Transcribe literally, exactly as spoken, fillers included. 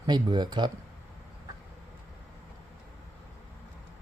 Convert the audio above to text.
ไม่เบื่อครับ